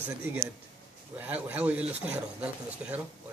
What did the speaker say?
IGAD waxaa weeye in la isku xiro dalka, la isku xiro.